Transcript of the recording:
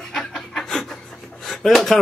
They got kind